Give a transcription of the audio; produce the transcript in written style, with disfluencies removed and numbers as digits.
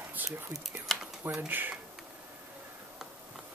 Let's see if we can get a wedge.